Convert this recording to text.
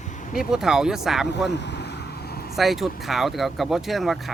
มีผู้เฒ่าอยู่สามคน ใส่ชุดขาวแต่ก็บ่เชิงว่าข